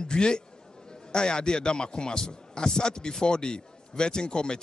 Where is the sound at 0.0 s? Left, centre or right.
Left.